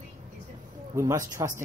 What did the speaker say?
We must trust